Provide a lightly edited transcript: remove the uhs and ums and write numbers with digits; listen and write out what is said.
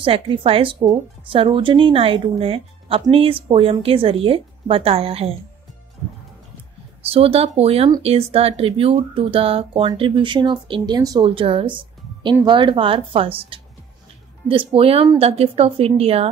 Sacrifice को सरोजिनी नायडू ने अपनी इस पोयम के जरिए बताया है। So the poem is the tribute to the contribution of Indian soldiers in World War First. This poem, The Gift of India,